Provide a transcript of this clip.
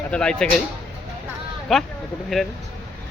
आता जायचं घरी का? मग कुठं फिरायचं?